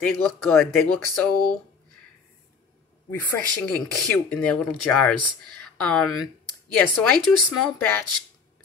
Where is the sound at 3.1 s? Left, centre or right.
Centre.